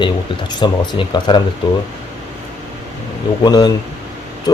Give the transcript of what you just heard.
요것들 다 주워 먹었으니까 사람들도 요거는.